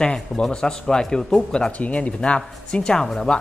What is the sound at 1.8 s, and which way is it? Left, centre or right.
Speech, left.